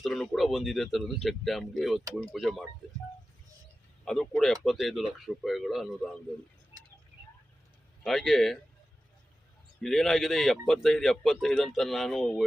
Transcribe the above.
ಹತ್ರನೂ ಕೂಡ ಒಂದಿದೇ ಥರದ ಚೆಕ್ ಡ್ಯಾಮ್ಗೆ ಇವತ್ತು ಭೂಮಿ ಪೂಜೆ ಮಾಡ್ತೇವೆ. ಅದು ಕೂಡ 75 ಲಕ್ಷ ರೂಪಾಯಿಗಳ ಅನುದಾನದಲ್ಲಿ. ಹಾಗೆ ಇಲ್ಲೇನಾಗಿದೆ, 75 75 ಅಂತ ನಾನು.